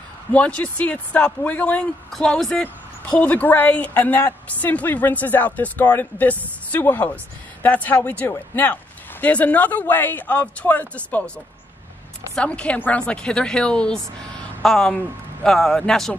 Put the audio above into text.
Once you see it stop wiggling, close it, pull the gray, and that simply rinses out this sewer hose. That's how we do it. Now, there's another way of toilet disposal. Some campgrounds like Hither Hills, National